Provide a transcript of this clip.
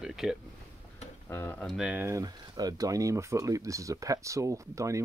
Bit of kit. And then a Dyneema foot loop. This is a Petzl Dyneema.